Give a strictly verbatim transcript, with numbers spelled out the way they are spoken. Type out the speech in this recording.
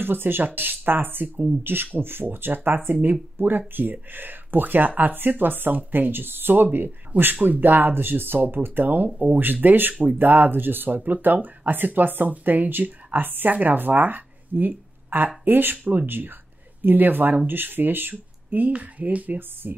Você já está assim com desconforto, já está assim meio por aqui, porque a, a situação tende, sob os cuidados de Sol Plutão, ou os descuidados de Sol e Plutão, a situação tende a se agravar e a explodir e levar a um desfecho irreversível.